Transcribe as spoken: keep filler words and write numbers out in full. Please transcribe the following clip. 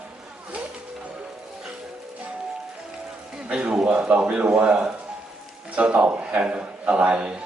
ไม่รู้อะเราไม่รู้ว่า จะตอบแทนอะไร